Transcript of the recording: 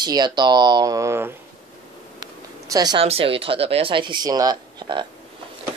次啊當即係3、4號月台就俾咗西鐵線啦，係啊。